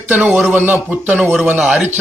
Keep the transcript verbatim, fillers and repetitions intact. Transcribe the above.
பித்தனும் ஒருவன் தான், புத்தனும் ஒருவன் தான். அரிச்ச.